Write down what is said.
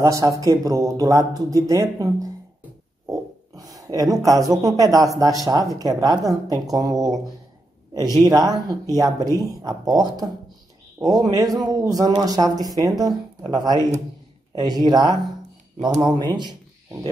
A chave quebrou do lado de dentro, no caso, ou com um pedaço da chave quebrada, tem como girar e abrir a porta, ou mesmo usando uma chave de fenda, ela vai girar normalmente, entendeu?